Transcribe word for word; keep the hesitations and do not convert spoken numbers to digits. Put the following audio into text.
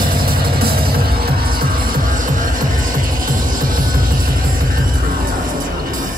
(no speech)